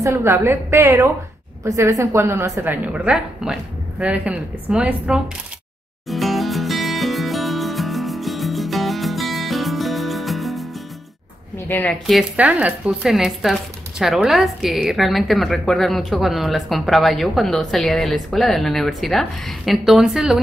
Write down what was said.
Saludable, pero pues de vez en cuando no hace daño, ¿verdad? Bueno, ahora déjenme les muestro. Miren, aquí están, las puse en estas charolas que realmente me recuerdan mucho cuando las compraba yo cuando salía de la escuela, de la universidad. Entonces, lo